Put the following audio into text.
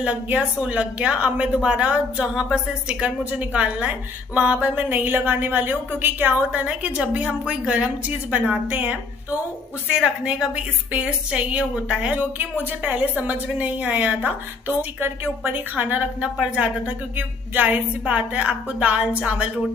लग गया सो लग गया। अब मैं दोबारा जहां पर से स्टिकर मुझे निकालना है वहां पर मैं नहीं लगाने वाली हूँ, क्योंकि क्या होता है ना कि जब भी हम कोई गर्म चीज बनाते हैं तो उसे रखने का भी स्पेस चाहिए होता है, जो कि मुझे पहले समझ में नहीं आया था। तो स्टिकर के ऊपर ही खाना रखना पड़ जाता था, क्योंकि जाहिर सी बात है आपको दाल चावल रोटी।